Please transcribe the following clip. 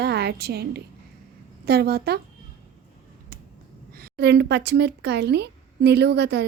Add చేయండి. తర్వాత 2 పచ్చిమిరపకాయలని నిలువుగా.